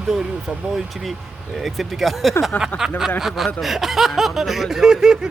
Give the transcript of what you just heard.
ഒരു സംഭവം ഇച്ചിരി എക്സെപ്റ്റിക്കാ. എന്നെ പറ്റി അങ്ങനെ പറയത്തുള്ളൂ. കുറച്ച് നമ്മൾ ജോളി.